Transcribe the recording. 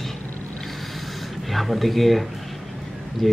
यहाँ पर देखिए ये।